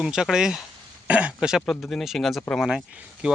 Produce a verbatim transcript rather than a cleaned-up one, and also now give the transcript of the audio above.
तुमच्याकडे कशा पद्धतीने शेंगांचं प्रमाण आहे किंवा?